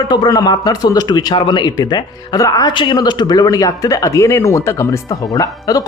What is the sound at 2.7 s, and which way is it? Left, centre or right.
Speech, left.